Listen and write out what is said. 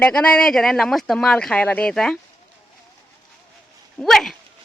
का नाही न्यायच्या, त्यांना मस्त माल खायला द्यायचा. वय.